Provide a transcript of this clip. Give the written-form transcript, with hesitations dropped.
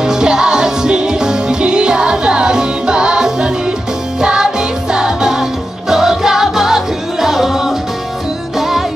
Catch me 行き当たりばったり、神様どうか僕らを。